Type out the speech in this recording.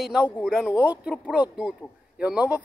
Inaugurando outro produto. Eu não vou